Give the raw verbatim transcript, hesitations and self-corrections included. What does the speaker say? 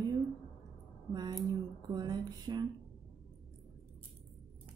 You my new collection.